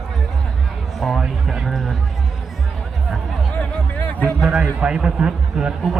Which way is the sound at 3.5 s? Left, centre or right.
Left.